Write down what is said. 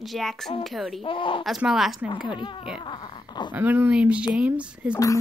Jackson Cody. That's my last name, Cody. Yeah. My middle name's James. His middle